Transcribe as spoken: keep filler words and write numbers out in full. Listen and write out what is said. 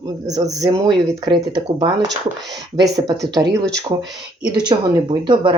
Зимою відкрити таку баночку, висипати тарілочку і до чого-небудь, до.